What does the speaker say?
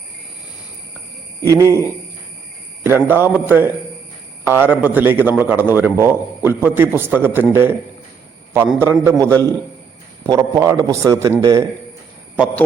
ഇനി രണ്ടാമത്തെ ആരംഭത്തിലേക്ക് നമ്മൾ കടന്നു വരുമ്പോൾ ഉൽപ്പത്തി പുസ്തകത്തിന്റെ 12 മുതൽ പുറപ്പാട് പുസ്തകത്തിന്റെ 19.